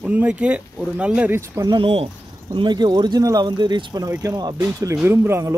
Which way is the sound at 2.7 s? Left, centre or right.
Right.